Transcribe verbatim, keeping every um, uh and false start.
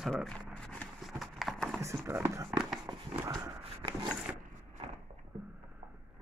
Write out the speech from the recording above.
A ver de qué se trata.